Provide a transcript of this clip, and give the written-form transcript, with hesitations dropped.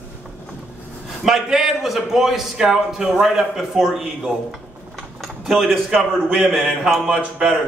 My dad was a Boy Scout until right up before Eagle, until he discovered women and how much better